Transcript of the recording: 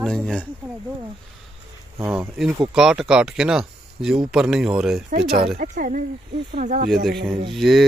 नहीं है। हाँ, इनको काट काट के ना ये ऊपर नहीं हो रहे बेचारे। अच्छा है ना, इस तरह। ये देखें, ये।